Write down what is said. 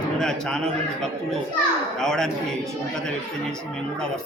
కూడా చాలా మంది భక్తులు రావడానికి సుముఖత వ్యక్తం చేసి మేము కూడా.